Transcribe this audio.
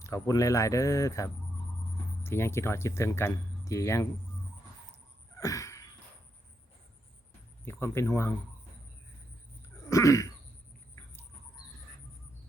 ขอบคุณหลายๆเด้อครับ ที่ยังคิดฮอดคิดถึงกัน ที่ยัง มีความเป็นห่วง